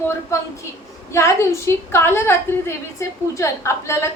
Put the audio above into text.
मोरपंखी. या दिवशी कालरात्री देवीचे पूजन आपल्याला.